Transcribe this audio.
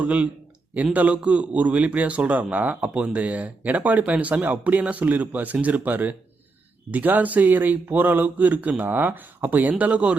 அவர்கள் எந்த அளவுக்கு ஒரு வெளிப்படையாக சொல்கிறாருன்னா, அப்போ இந்த எடப்பாடி பழனிசாமி அப்படி என்ன செஞ்சிருப்பாரு? திகார் சிறை போகிற அளவுக்கு இருக்குன்னா அப்போ எந்த அளவுக்கு அவர்